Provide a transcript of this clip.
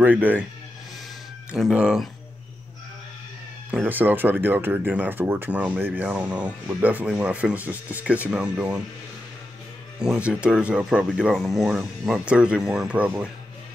Great day. And like I said, I'll try to get out there again after work tomorrow, maybe. I don't know. But definitely when I finish this kitchen I'm doing, Wednesday or Thursday, I'll probably get out in the morning. My Thursday morning, probably.